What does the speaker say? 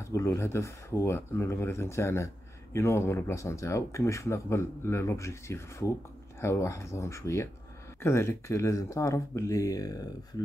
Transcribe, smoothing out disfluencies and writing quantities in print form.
تقول له الهدف هو انه المريض نتاعنا ينوض من البلاصة نتاعو كما شفنا قبل l'objectif الفوق، حاولوا احفظوهم شوية. كذلك لازم تعرف باللي في.